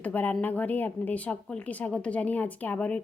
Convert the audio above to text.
রান্নাঘরে আপনাদের সকলকে স্বাগত জানিয়ে আজকে আবারও।